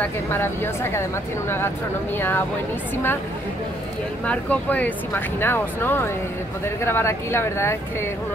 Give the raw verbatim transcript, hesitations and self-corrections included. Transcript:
Que es maravillosa, que además tiene una gastronomía buenísima y el marco, pues imaginaos, ¿no? Eh, poder grabar aquí, la verdad es que es un